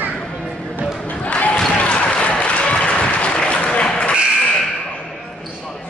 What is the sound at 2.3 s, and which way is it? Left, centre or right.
Applause, left.